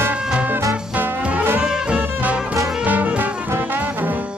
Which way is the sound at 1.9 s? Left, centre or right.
Right.